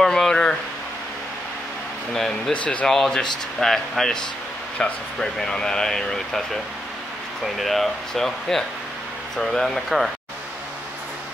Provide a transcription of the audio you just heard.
Motor. And then this is all just, I just shot some spray paint on that. I didn't really touch it. Just cleaned it out. So yeah, throw that in the car.